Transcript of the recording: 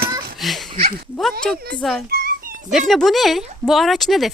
Bak çok güzel. Defne bu ne? Bu araç ne Defne?